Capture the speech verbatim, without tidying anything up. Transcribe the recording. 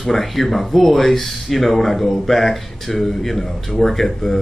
When I hear my voice, you know, when I go back to, you know, to work at the